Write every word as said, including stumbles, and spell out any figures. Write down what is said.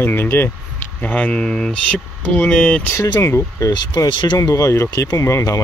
있는 게 한 십분의 칠 정도? 예, 십분의 칠 정도가 이렇게 이쁜 모양 남아.